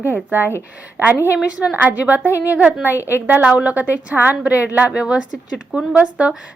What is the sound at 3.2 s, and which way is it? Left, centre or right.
A woman's voice, right.